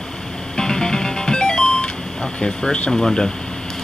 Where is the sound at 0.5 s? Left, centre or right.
Centre.